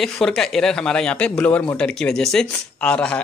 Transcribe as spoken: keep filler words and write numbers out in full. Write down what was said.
F four का error हमारा यहाँ पे ब्लोअर मोटर की वजह से आ रहा है।